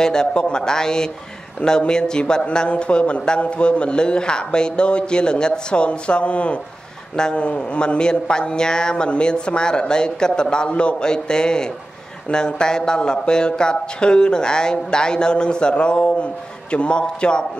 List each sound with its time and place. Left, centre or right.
0.0 s a man's voice: centre